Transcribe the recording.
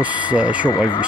Shortwave.